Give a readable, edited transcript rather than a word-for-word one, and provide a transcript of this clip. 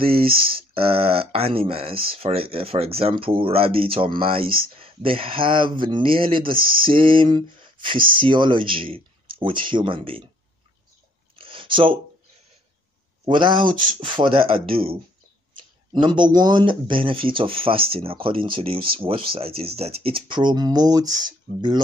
These animals, for example, rabbits or mice, they have nearly the same physiology with human being. So, without further ado, number one benefit of fasting, according to this website, is that it promotes blood.